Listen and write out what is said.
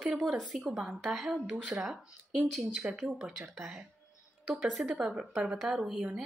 फिर वो रस्सी को बांधता है और दूसरा इंच इंच करके ऊपर चढ़ता है। तो प्रसिद्ध पर्वतारोहियों ने